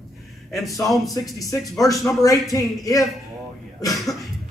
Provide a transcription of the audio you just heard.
In Psalm 66, verse number 18, if Oh, yeah.